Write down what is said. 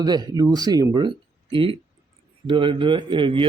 Loose ചെയ്യുമ്പോൾ ഈ gear.